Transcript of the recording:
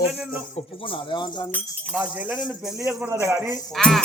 ఒప్పుకున్నా అదేమంటాను? మా చెల్లె నిన్ను పెళ్లి చేసుకుంటుందట కానీ.